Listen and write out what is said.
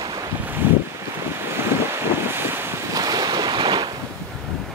(no speech)